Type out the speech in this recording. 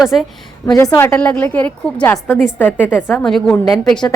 असे म्हणजे असं वाटायला लागलं की अरे खूप जास्त दिसत आहेत ते त्याचं, म्हणजे गोंड्यांपेक्षा.